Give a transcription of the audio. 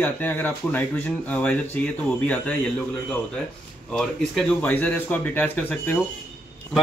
आते हैं। अगर आपको night vision visor चाहिए तो वो भी आता है, येलो कलर का होता है। और इसका जो वाइजर है इसको आप डिटैच कर सकते हो।